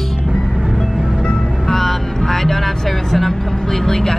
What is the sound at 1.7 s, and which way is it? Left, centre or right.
Vehicle, centre.